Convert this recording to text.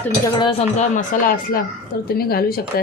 तुमच्याकडं समजा मसाला असला तर तुम्ही घालू शकता.